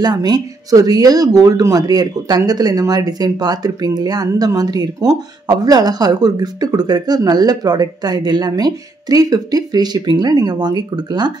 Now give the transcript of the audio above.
எல்லாமே. So real gold மாதிரியே இருக்கும். தங்கத்தில் இந்த மாதிரி டிசைன் பார்த்துருப்பீங்க இல்லையா, அந்த மாதிரி இருக்கும். அவ்வளோ அழகாக இருக்கும். ஒரு gift கொடுக்குறதுக்கு ஒரு நல்ல ப்ராடக்ட் தான் இது எல்லாமே. 350 ஃப்ரீ ஷிப்பிங்கில் நீங்கள் வாங்கி கொடுக்கலாம்.